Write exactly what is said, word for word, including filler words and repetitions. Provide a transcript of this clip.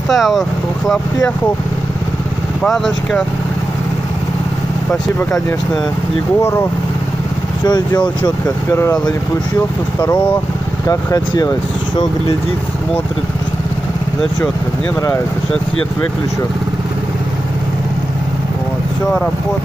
Поставил хлопеху, баночка. Спасибо, конечно, Егору. Все сделал четко. С первого раза не получилось, со второго как хотелось. Все глядит, смотрит зачетно. Мне нравится. Сейчас свет выключу. Вот, все работает.